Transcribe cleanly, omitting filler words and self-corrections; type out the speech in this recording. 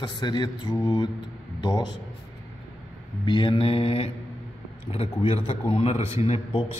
Esta serie Truwood 2 viene recubierta con una resina epoxi.